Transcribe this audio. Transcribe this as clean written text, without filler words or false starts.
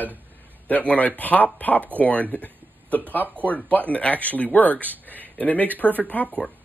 That when I pop popcorn, the popcorn button actually works and it makes perfect popcorn.